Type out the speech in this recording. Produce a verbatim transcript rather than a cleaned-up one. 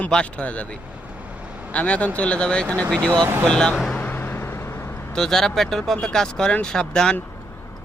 Bast হয়ে যাবে। আমি এখন চলে যাবো, এখানে ভিডিও অফ করলাম। তো যারা পেট্রোল পাম্পে কাজ করেন সাবধান।